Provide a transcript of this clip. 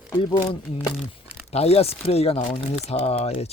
일본 다이아 스프레이가 나오는 회사의.